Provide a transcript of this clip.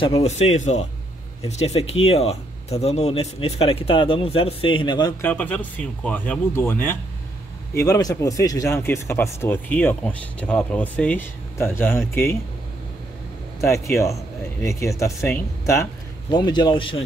Pra vocês, ó. Resistência aqui, ó. Tá dando, nesse cara aqui tá dando 0,6, né? Agora caiu pra 0,5, ó. Já mudou, né? E agora eu vou mostrar pra vocês que eu já arranquei esse capacitor aqui, ó. Como eu tinha falado pra vocês. Tá, já arranquei. Tá aqui, ó. Ele aqui tá 100, tá? Vamos medir lá o shunt.